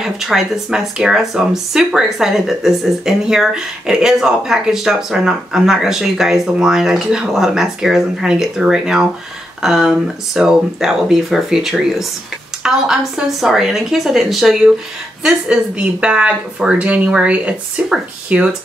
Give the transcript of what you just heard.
I have tried this mascara, so I'm super excited that this is in here. It is all packaged up, so I'm not going to show you guys the wand. I do have a lot of mascaras I'm trying to get through right now, so that will be for future use. Oh, I'm so sorry, and in case I didn't show you, this is the bag for January. It's super cute.